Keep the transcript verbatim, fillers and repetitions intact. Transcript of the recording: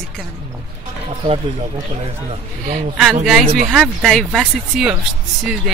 After that place, you are collect now. You don't And guys, we have diversity of students.